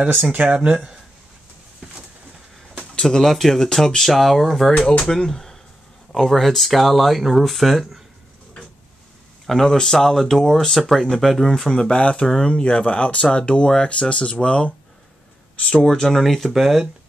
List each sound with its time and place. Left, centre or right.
0.3 s speech: right
3.0 s speech: centre
4.7 s speech: centre
9.5 s speech: centre